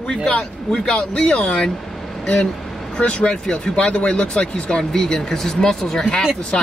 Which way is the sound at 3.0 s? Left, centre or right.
Left.